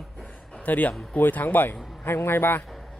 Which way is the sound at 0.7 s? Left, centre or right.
Left.